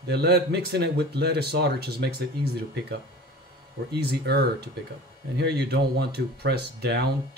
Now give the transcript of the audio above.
The lead, mixing it with leaded solder just makes it easy to pick up, or easier to pick up. And here you don't want to press down.